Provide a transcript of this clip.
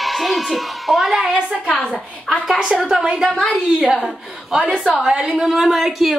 Gente, olha essa casa. A caixa é do tamanho da Maria. Olha só, ela ainda não é maior que eu.